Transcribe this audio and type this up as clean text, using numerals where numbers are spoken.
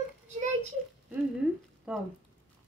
De leite. Uhum, toma.